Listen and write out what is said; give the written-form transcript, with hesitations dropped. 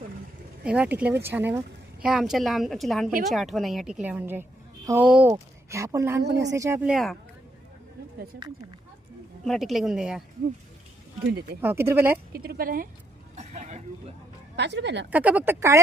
हे बघा, टिकल्या पण छान आहे बघ. ह्या आमची लहानपणची आठवण आहे ह्या टिकल्या म्हणजे. हो, ह्या पण लहानपणी असायच्या आपल्या. मला टिकल्या घेऊन दे या. घेऊन देते. हो, किती रुपयाला आहे? किती रुपयाला आहे? 5 रुपयाला. काका, फक्त काळ्या.